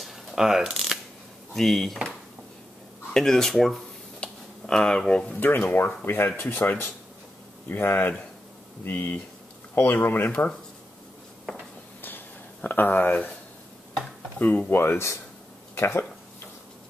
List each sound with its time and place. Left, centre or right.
0.0 s mechanisms: centre
1.5 s speech: centre
3.1 s speech: centre
4.2 s a sound: centre
5.4 s speech: left
12.6 s speech: left
14.4 s speech: left